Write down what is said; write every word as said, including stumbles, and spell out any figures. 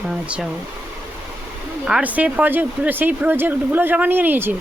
আচ্ছা, আর সে প্রজেক্ট, সেই প্রজেক্টগুলো জমা নিয়ে নিয়েছে?